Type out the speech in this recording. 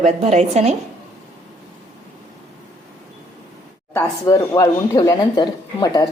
डब्यात भरायचं नाही. तासभर वाळवून ठेवल्यानंतर मटार.